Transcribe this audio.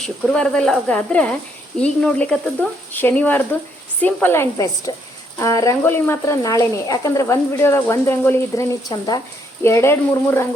ಶುಕ್ರವಾರದಲ್ಲಿ ಆದ್ರೆ ಈಗ ನೋಡ್ಲಿಕ್ಕತ್ತದ್ದು ಶನಿವಾರದ್ದು simple and best. Rangoli ಮಾತ್ರ ನಾಳೆನೇ, ಯಾಕಂದ್ರೆ ಒಂದು ವಿಡಿಯೋದಾಗ ಒಂದು ರಂಗೋಲಿ ಇದ್ರೇ ಚಂದ, ಎರಡೆರಡು ಮೂರು ಮೂರು ರಂಗೋಲಿ.